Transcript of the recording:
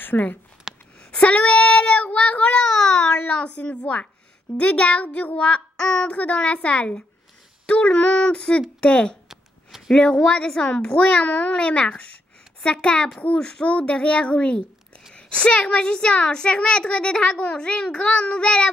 Chemin. Saluez le roi Roland, lance une voix. Deux gardes du roi entrent dans la salle. Tout le monde se tait. Le roi descend bruyamment les marches. Sa cape rouge saute derrière lui. Cher magicien, cher maître des dragons, j'ai une grande nouvelle à